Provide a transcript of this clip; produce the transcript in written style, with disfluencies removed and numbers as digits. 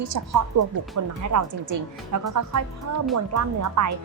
เฉพาะตัวบุคคลมาให้เราจริง ๆ แล้วก็ค่อยๆ เพิ่มมวลกล้ามเนื้อไป